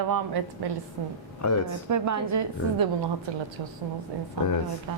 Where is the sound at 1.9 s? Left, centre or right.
Right.